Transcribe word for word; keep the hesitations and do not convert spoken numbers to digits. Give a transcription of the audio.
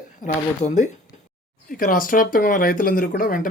రాబోతోంది. ఇక రాష్ట్ర వ్యాప్తంగా ఉన్న రైతులందరూ కూడా వెంటనే.